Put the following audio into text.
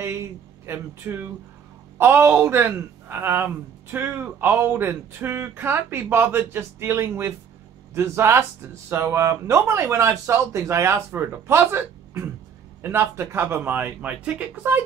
am too old and too can't be bothered just dealing with disasters. So normally when I've sold things, I ask for a deposit, enough to cover my ticket, because I